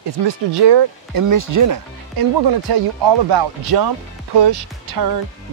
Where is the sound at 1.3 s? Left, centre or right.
Right.